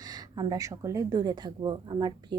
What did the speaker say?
আমরা সকলে দূরে থাকবো। আমার প্রিয়।